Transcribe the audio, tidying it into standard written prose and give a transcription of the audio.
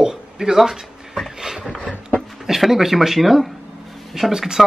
Wie gesagt, ich verlinke euch die Maschine. Ich habe es gezahlt.